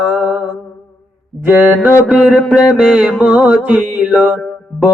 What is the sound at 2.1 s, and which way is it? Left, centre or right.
Mantra, right.